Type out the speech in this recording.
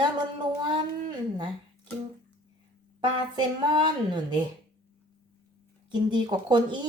ล้วนๆนะ กิน ปลาแซลมอนนู่นดิ กินดีกว่าคนอี